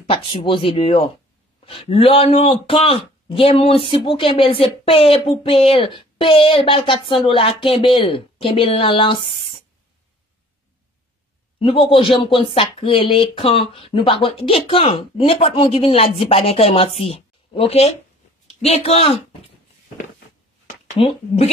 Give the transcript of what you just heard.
Pat sipoze deyò. Lè w nan yon kan, gen moun si pou kenbe l se peye pou peye l, peye l ba l 400 dola kenbe l, kenbe l nan lans. Nou poko janm konn sa k rele kan, nou pa konn, gen kan, nenpòt moun ki vin la k di pa gen kan e manti. Ok? Gen kan.